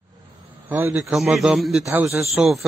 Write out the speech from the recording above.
هاي لك مدام اللي تحوس على الصوف.